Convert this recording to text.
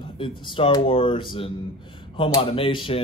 It's Star Wars and home automation.